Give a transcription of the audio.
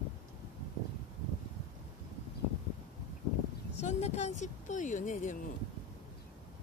そんな感じっぽいよね、でも。